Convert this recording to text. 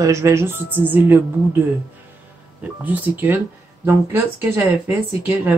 Je vais juste utiliser le bout du Sickle. Donc là, ce que j'avais fait, c'est que j'avais